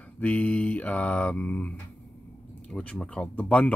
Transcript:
The whatchamacallit, the bundle.